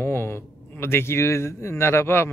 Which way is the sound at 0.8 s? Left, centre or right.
Left.